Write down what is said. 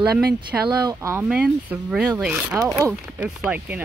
Lemoncello almonds, really? Oh, it's like, you know,